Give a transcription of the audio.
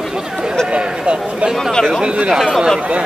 계속 선수들이 앞서니까.